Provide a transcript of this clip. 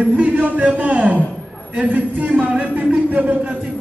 Millions de morts et victimes en République démocratique.